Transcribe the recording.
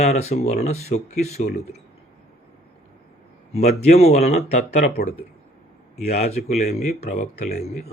రసం వలన సొక్కి సోలుదురు, మద్యము వలన తత్తరపడుదురు. యాజకులేమి ప్రవక్తలేమి.